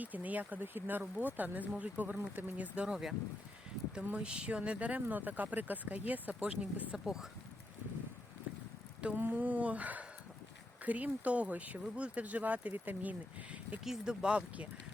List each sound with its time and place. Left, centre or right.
0.0 s speech: right
2.7 s speech: centre
4.0 s speech: right
6.9 s speech: centre
9.1 s speech: right
13.8 s speech: centre